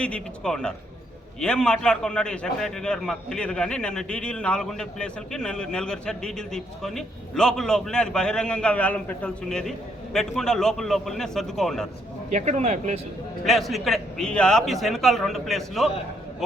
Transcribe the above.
తీపించుకో ఉన్నారు. ఏం మాట్లాడుకున్నాడు ఈ సెక్రటరీ గారు మాకు తెలియదు. కానీ నిన్న డీడీలు 4 ఉండే ప్లేసులకి నలుగురు చేత డీడీలు తీపించుకొని లోపల లోపలనే అది బహిరంగంగా వేలం పెట్టాల్సి ఉండేది, పెట్టకుండా లోపల లోపలనే సర్దుకో ఉన్నారు. ఎక్కడ ఉన్నాయి ప్లేసులు? ప్లేసులు ఇక్కడే ఈ ఆఫీస్ వెనకాల 2 ప్లేసులు.